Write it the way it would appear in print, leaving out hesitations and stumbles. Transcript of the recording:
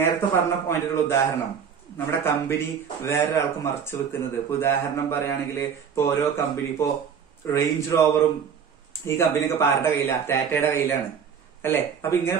നേരത്തെ പറഞ്ഞ പോയിന്റുള്ള ഉദാഹരണം, നമ്മുടെ കമ്പനി വേറൊരാൾക്ക് മറച്ചു വെക്കുന്നത്. ഇപ്പൊ ഉദാഹരണം പറയുകയാണെങ്കിൽ ഇപ്പൊ ഓരോ കമ്പനി, ഇപ്പോ റേഞ്ച് റോവറും ഈ കമ്പനിയൊക്കെ ആരുടെ കയ്യിലാ? ടാറ്റയുടെ കയ്യിലാണ് അല്ലെ? അപ്പൊ ഇങ്ങനെ.